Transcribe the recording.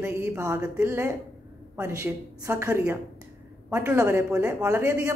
ഈ ഭാഗത്തിലെ മനുഷ്യൻ സഖറിയ മറ്റുള്ളവരെ പോലെ വളരെയധികം.